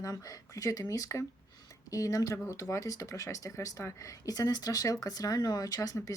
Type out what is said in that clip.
Нам включити мізки, і нам треба готуватись до пришестя Христа. І це не страшилка, це реально час на.